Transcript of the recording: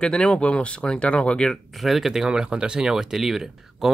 Que tenemos podemos conectarnos a cualquier red que tengamos las contraseñas o esté libre. Como